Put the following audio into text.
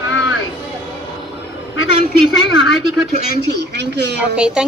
Madam, present your ID card to entry. Thank you. Okay, thank.